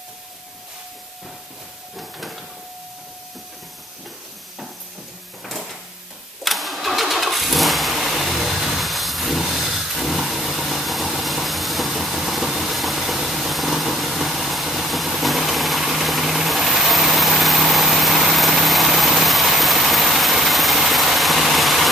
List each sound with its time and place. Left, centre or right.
2.0 s steam: centre
5.4 s door: centre
6.4 s vehicle: centre